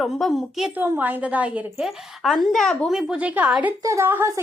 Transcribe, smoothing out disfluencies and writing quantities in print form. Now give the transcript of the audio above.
ரொம்ப முக்கியத்துவம் வாய்ந்ததாக இருக்கு. அந்த பூமி பூஜைக்கு அடுத்ததாக.